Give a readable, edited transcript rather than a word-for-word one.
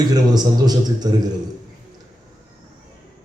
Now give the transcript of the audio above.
ஒரு சந்தோஷத்தை தருகிறது.